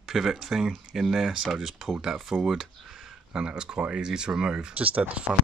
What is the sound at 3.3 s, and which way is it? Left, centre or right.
Speech, right.